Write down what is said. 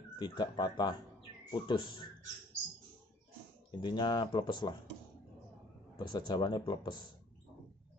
Tidak patah putus. Intinya plepes lah, bahasa Jawanya plepes.